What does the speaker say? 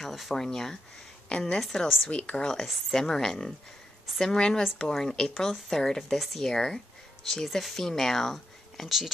California, and this little sweet girl is Cimarron. Cimarron was born April 3rd of this year. She's a female, and she